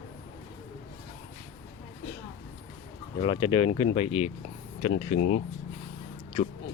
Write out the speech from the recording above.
เดี๋ยวเราจะเดินขึ้นไปอีกจนถึง จุด